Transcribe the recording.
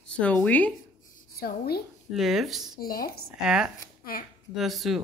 Zoe. Zoe. Lives. Lives. At. The zoo.